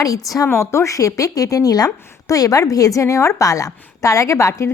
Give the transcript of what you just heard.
ইচ্ছা মতো শেপে কেটে নিলাম। তো এবার ভেজে নেওয়ার পালা। তার আগে বাটির